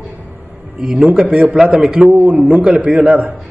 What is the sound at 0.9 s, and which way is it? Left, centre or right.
A man's voice, right.